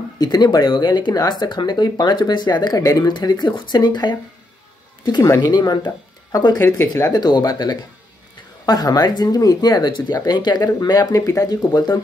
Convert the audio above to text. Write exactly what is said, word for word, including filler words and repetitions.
इतने बड़े हो गए लेकिन आज तक हमने कभी पाँच रुपये से ज़्यादा का डेयरी मिल्क खरीद के खुद से नहीं खाया, क्योंकि मन ही नहीं मानता। हाँ, कोई खरीद के खिला दे तो वो बात अलग है। और हमारी ज़िंदगी में इतने ज़्यादा चुतियापे हैं कि अगर मैं अपने पिताजी को बोलता हूँ।